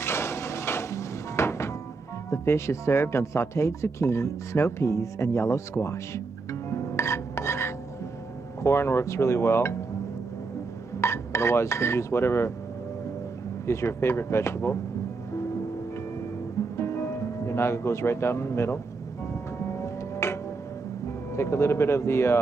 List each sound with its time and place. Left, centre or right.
0.0 s music: left
2.3 s speech: left
11.0 s speech: left
13.7 s speech: left
16.7 s music: left
19.8 s music: left
21.4 s speech: left